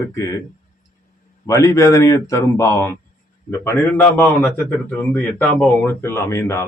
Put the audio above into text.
வலி வேதனையை தரும் பாவம். இந்த 12ஆம் பாவம் நட்சத்திரத்திலிருந்து 8ஆம் பாவம் ஊனத்தில் அமைந்தால்.